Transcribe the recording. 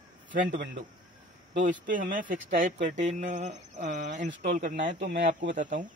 Front window. तो इस पर हमें fix type curtain install करना है। तो मैं आपको बताता हूँ।